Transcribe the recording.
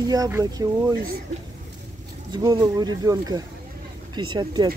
Яблоки, ой, с голову ребёнка. 55.